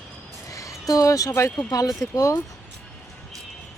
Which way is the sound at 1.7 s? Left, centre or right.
Left.